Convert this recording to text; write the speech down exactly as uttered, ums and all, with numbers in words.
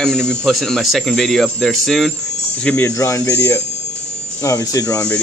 I'm gonna be posting my second video up there soon. It's gonna be a drawing video. Obviously a drawing video.